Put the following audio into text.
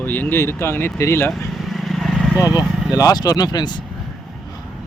எங்கே இருக்காங்கன்னே தெரியல. அப்போ இந்த லாஸ்ட் வரணும் ஃப்ரெண்ட்ஸ்.